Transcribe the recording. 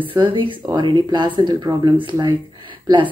Cervix or any placental problems like